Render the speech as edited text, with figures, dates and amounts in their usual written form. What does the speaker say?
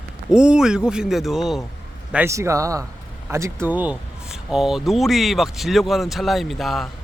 오후 7시인데도 날씨가 아직도 노을이 막 지려고 하는 찰나입니다.